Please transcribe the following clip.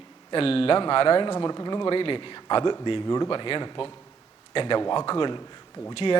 എല്ലാം നാരായണ സമർപ്പിക്കണമെന്ന് പറയില്ലേ, അത് ദേവിയോട് പറയാണ് ഇപ്പം. എന്റെ വാക്കുകൾ പൂജയായി.